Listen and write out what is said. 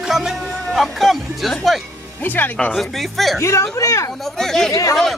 Coming, I'm coming. Just wait. He's trying to get Let's be fair. Get over there. I'm going over there.